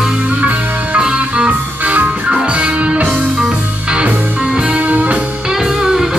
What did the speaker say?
(no speech)